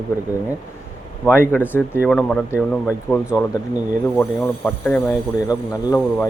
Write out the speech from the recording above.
இருக்குதுங்க. வாய் கடிச்சு தீவனம், மடர் தீவனம், வைக்கோல், சோளத்தட்டு நீங்கள் எது போட்டீங்கன்னாலும் பட்டையை மேயக்கூடிய அளவுக்கு நல்ல ஒரு வாய்.